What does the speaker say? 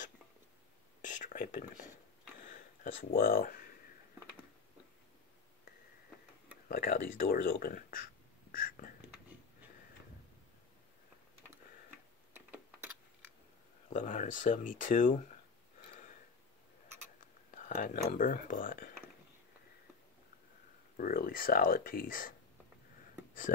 Striping as well. Like how these doors open. 1172. High number, but really solid piece.